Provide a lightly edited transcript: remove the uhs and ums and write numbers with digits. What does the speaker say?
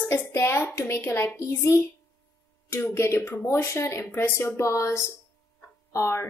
Is there to make your life easy, to get your promotion, impress your boss, or